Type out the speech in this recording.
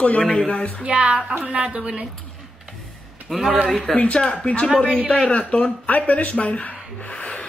Coyona, you guys. Yeah, I'm not doing it. Una mordidita. Pinche mordidita de ratón. I finished mine.